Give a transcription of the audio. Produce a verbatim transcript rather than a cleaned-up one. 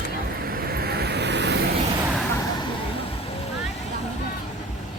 (no speech)